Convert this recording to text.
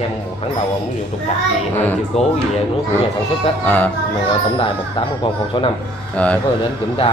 Một tháng đầu muốn trục trặc gì hay sự cố gì nước của nhà sản xuất á, mình gọi tổng đài 1800065 Rồi. Có người đến kiểm tra.